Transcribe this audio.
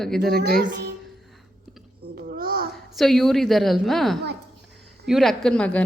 ಆಗಿದ್ದಾರೆ guys. So ಇವ್ರು ಇದ್ದಾರಲ್ವಾ, ಇವ್ರ ಅಕ್ಕನ ಮಗ.